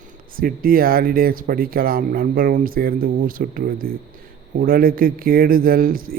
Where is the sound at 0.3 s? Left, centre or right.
Right.